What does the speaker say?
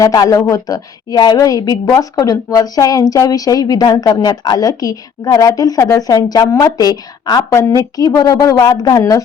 आलं होतं. यावेळी बिग बॉसकडून वर्षा यांच्याविषयी विधान करण्यात आलं की घरातील सदस्यांच्या मते आपण निक्कीबरोबर वाद घालणं.